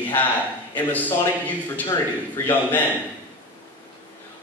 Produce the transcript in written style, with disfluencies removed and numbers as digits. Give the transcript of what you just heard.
Had a Masonic youth fraternity for young men.